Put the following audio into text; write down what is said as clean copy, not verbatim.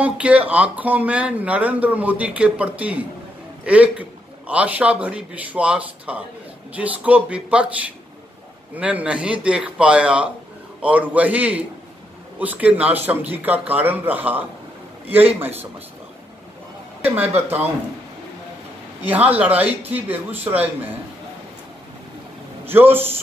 के आंखों में नरेंद्र मोदी के प्रति एक आशा भरी विश्वास था, जिसको विपक्ष ने नहीं देख पाया और वही उसके नासमझी का कारण रहा, यही मैं समझता हूं। मैं बताऊं, यहां लड़ाई थी बेगूसराय में, जो।